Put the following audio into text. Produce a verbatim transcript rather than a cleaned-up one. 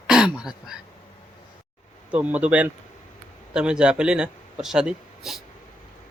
મહારાજ પાસે. તો મધુબેન, તમે જે આપેલી ને પ્રસાદી.